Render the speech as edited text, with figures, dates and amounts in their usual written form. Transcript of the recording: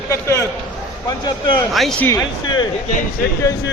71, 75, 80, 80, 81.